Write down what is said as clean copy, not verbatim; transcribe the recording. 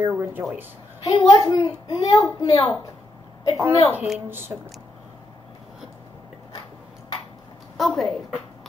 Rejoice. Hey, what's milk? Milk. It's milk. Cane sugar. Okay.